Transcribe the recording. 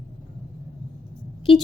কিছু।